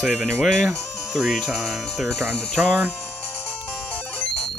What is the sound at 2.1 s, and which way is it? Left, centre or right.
Speech, centre.